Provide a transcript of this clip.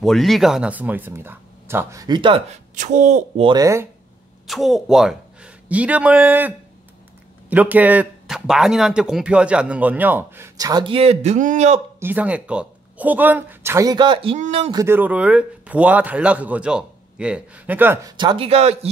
원리가 하나 숨어 있습니다. 자, 일단 초월의 초월. 이름을 이렇게 만인한테 공표하지 않는 건요, 자기의 능력 이상의 것 혹은 자기가 있는 그대로를 보아달라 그거죠. 예. 그러니까 자기가